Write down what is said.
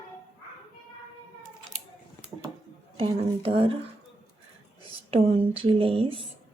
त्यानंतर स्टोनची लेस.